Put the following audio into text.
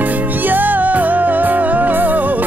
Yo.